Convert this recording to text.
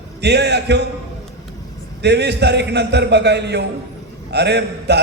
ते आख्यो 23 तारीख नंतर बघायला येऊ. अरे.